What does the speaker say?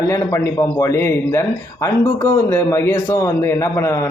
கல்யாணம் பண்ணிப்பான் போலே. இந்த அன்புக்கும் இந்த மகேஷும் வந்து என்ன பண்ண.